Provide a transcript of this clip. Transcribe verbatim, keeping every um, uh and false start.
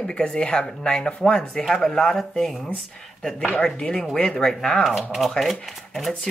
Because they have Nine of Wands. They have a lot of things that they are dealing with right now, okay? And let's see.